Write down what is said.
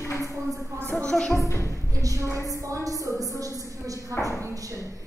Funds across Social insurance fund, so the social security contribution.